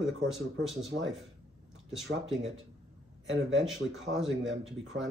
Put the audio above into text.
The course of a person's life, disrupting it, and eventually causing them to be chronically.